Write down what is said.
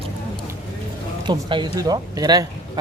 ต้มไก่ซื้อดอก เป็นจังได